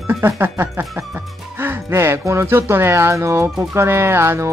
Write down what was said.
ねえ、このちょっとね、こっからね、